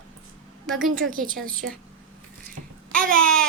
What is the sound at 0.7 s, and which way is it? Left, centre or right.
Speech, right.